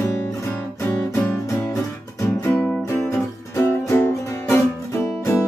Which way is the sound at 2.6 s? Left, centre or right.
Centre.